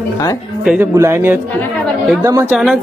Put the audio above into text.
आए कैसे बुलाए नहीं, एकदम अचानक।